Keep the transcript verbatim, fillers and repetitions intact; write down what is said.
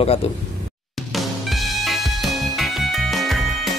Wabarakatuh.